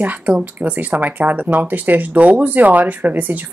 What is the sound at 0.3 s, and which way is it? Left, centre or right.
Speech, right.